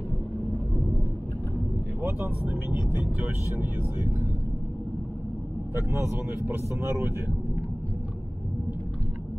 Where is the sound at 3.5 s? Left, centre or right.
Right.